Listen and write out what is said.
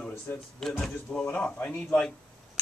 Notice that's then I just blow it off. I need like